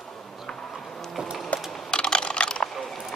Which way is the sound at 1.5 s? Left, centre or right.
Left.